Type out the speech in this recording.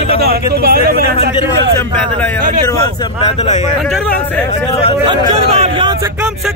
हंजरवाल से हम पैदल आए हैं, हंजरवाल से हम पैदल आए हैं। हंजरवाल से, हंजरवाल यहाँ से कम से।